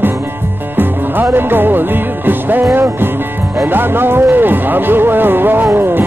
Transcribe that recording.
Honey, I'm gonna leave this town, and I know I'm doing wrong.